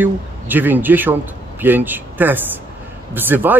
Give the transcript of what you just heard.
95 tez, wzywając